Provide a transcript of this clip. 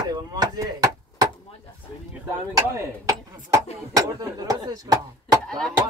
مالزه. تعمیر. بردم درستش کن.